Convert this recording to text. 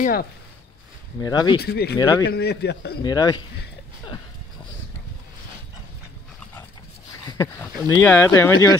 मेरा भी, मेरा भी, मेरा भी नहीं आया तो ਐਵੇਂ ਜਿਵੇਂ।